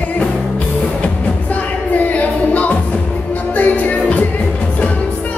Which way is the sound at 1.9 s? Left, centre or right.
Left.